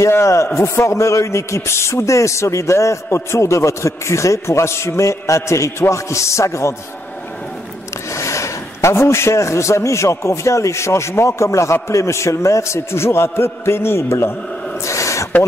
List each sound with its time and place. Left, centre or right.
0.1 s a man's voice: left
8.1 s a man's voice: left
14.9 s a sound: left